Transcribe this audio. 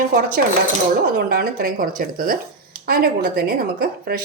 ഞാൻ കുറച്ചേ ഉണ്ടാക്കുന്നുള്ളൂ, അതുകൊണ്ടാണ് ഇത്രയും കുറച്ചെടുത്തത്. അതിന്റെ കൂടെ തന്നെ നമുക്ക് ഫ്രഷ്